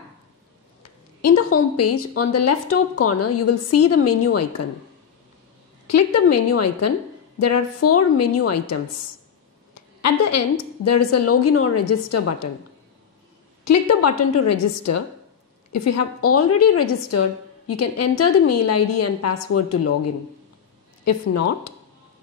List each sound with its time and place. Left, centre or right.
1.2 s a woman's voice: left
5.9 s a woman's voice: left
10.0 s a woman's voice: left
13.7 s a woman's voice: left